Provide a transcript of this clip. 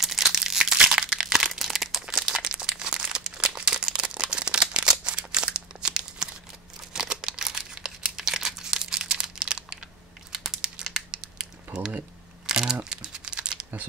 Pull it out. That's